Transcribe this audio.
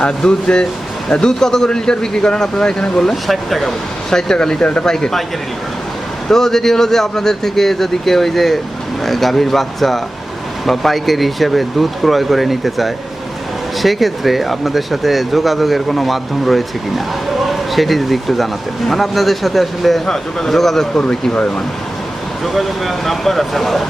আর দুধ কত করে লিটার বিক্রি করেন আপনারা এখানে বললেন? 60 টাকা বলি। 60 টাকা লিটার, এটা পাইকারি। পাইকারি লিটার। তো যেটি হলো যে আপনাদের থেকে যদি কেউ ওই যে গাভীর বাচ্চা বা পাইকারি হিসেবে দুধ ক্রয় করে নিতে চায়, সেক্ষেত্রে আপনাদের সাথে যোগাযোগের কোনো মাধ্যম রয়েছে কিনা সেটি যদি একটু জানাতেন। মানে আপনাদের সাথে আসলে হ্যাঁ, যোগাযোগ করবে কিভাবে মানুষ? যোগাযোগের নাম্বার আছে আমাদের।